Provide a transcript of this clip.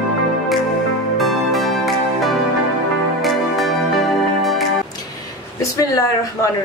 बिस्मिल्लाहिर्रहमानिर्रहीम।